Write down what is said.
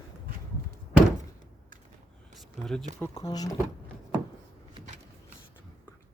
Спереді покажу. Ось так.